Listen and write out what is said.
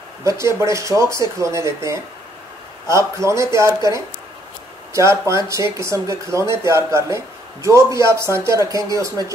बच्चे बड़े शौक से खिलौने लेते हैं। आप खिलौने तैयार करें, 4, 5, 6 किस्म के खिलौने तैयार कर लें। जो भी आप सांचा रखेंगे उसमें।